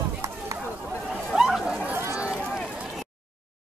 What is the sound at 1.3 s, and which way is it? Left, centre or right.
Chatter, centre.